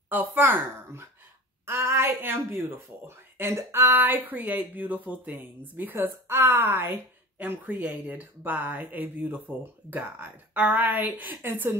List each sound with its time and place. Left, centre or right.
0.1 s speech: right
1.7 s a sound: right
3.1 s speech: right
4.0 s speech: right